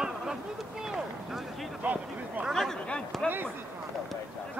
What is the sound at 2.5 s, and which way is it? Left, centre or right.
Speech, centre.